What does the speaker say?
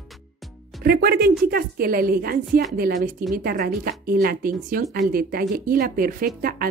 Recuerden, chicas, que la elegancia de la vestimenta radica en la atención al detalle y la perfecta